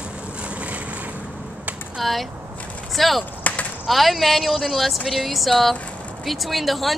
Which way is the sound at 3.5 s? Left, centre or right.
Left.